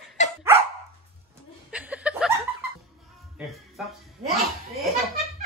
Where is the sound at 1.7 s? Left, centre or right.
Centre.